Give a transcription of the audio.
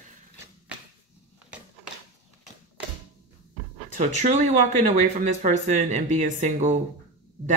So truly walking away from this person and being single,